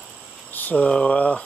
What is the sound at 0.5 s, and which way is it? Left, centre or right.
Speech, left.